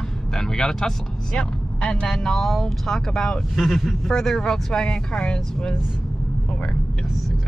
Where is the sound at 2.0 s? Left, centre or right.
Centre.